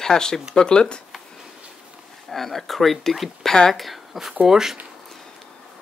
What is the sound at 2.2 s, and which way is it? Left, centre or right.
Speech, centre.